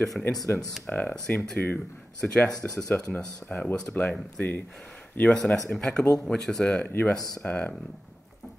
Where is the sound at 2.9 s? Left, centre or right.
Left.